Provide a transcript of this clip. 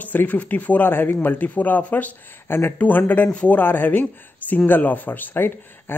354 are having multiple offers and 204 are having single offers, right?